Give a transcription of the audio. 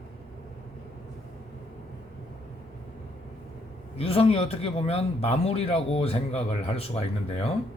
유성이 어떻게 보면 마무리라고 생각을 할 수가 있는데요.